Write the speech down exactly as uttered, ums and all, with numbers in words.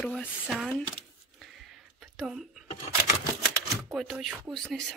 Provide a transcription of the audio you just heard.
Круассан. Потом какой-то очень вкусный.